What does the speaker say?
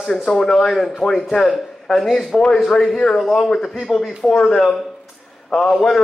Since 09 and 2010. And these boys right here, along with the people before them, whether